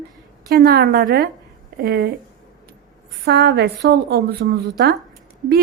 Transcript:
Kenarları sağ ve sol omuzumuzu da bir